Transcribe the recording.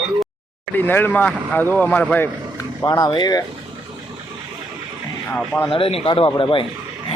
ગાડી નળમાં આ જો અમારે ભાઈ પાણા વેવે. હા, પાણા નડે નહીં, કાઢવા પડે ભાઈ.